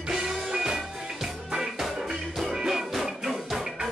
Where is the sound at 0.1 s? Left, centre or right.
Centre.